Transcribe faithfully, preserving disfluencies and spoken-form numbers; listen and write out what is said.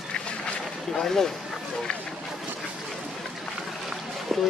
គេវាយលើ។